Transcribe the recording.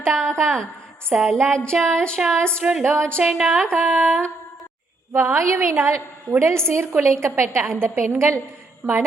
சலஜ்ஜாஸ்ருலோச்சனாக. வாயுவினால் உடல் சீர்குலைக்கப்பட்ட அந்த பெண்கள் மன